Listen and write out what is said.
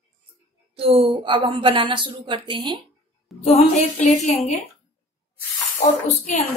तो अब हम बनाना शुरू करते हैं। तो हम एक प्लेट लेंगे और उसके अंदर।